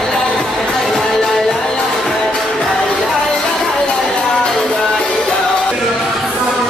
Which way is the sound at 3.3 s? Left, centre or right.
Centre.